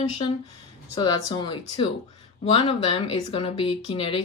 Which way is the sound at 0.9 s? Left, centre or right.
Centre.